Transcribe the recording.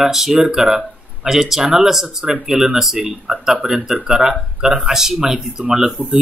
Share करा. माझ्या चॅनलला सबस्क्राईब केलं नसेल आत्तापर्यंत तर करा, कारण अशी माहिती तुम्हाला कुठेही.